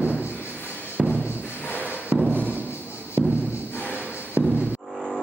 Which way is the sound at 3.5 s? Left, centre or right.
Left.